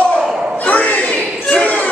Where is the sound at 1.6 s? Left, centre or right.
Left.